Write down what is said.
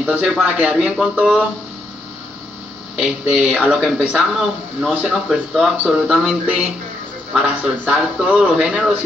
Entonces, para quedar bien con todo, a lo que empezamos no se nos prestó absolutamente para soltar todos los géneros.